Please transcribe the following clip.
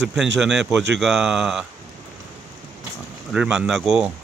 펜션의 버즈가를 만나고.